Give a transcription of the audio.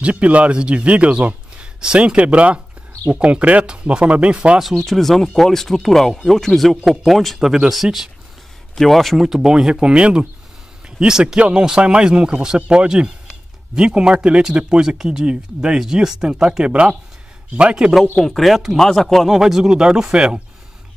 De pilares e de vigas, ó, sem quebrar o concreto, de uma forma bem fácil, utilizando cola estrutural. Eu utilizei o Copond da Vedacit, que eu acho muito bom e recomendo. Isso aqui, ó, não sai mais nunca. Você pode vir com o martelete depois aqui de 10 dias, tentar quebrar. Vai quebrar o concreto, mas a cola não vai desgrudar do ferro.